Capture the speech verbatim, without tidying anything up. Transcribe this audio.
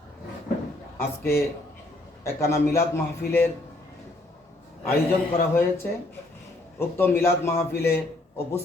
আজকে একানা মিলাদ মাহফিলের আয়োজন করা হয়েছে। উক্ত মিলাদ মাহফিলে উপস্থিত।